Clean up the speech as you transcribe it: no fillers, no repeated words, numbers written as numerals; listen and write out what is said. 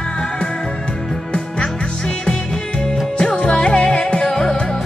당신을 좋아했던.